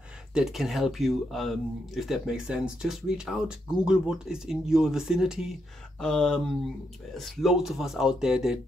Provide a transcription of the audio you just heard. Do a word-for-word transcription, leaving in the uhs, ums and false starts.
that can help you, um, if that makes sense. Just reach out, Google what is in your vicinity. Um, there's loads of us out there that